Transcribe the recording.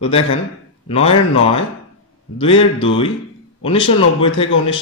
তো দেখেন 9-এর 9, 2-এর 2, 1990 থেকে।